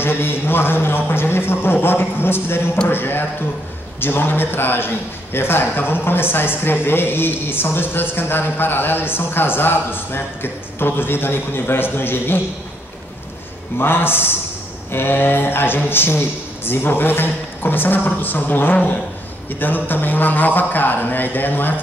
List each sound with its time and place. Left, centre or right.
0.0 s a man's voice: left
13.7 s a man's voice: left